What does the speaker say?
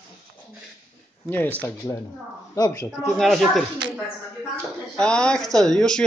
Nie jest tak źle. No. Dobrze, to na razie tyle. A chcę, już.